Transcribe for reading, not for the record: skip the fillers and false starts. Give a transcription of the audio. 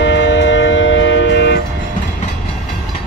(no speech)